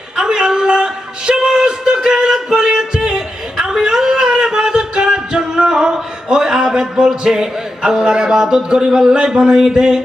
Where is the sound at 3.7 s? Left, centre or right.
Centre.